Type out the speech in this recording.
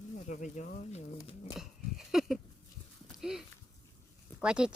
Robellón. Kuachi.